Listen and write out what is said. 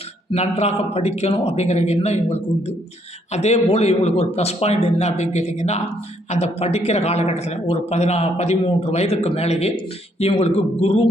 நன்றாக படிக்கணும் அப்படிங்கிற எண்ணம் இவங்களுக்கு உண்டு. அதே போல் இவங்களுக்கு ஒரு ப்ளஸ் பாயிண்ட் என்ன அப்படின்னு கேட்டிங்கன்னா, அந்த படிக்கிற காலகட்டத்தில் ஒரு 13 வயதுக்கு மேலேயே இவங்களுக்கு குரு.